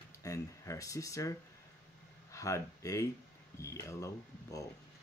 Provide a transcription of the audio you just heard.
And her sister had a yellow bow.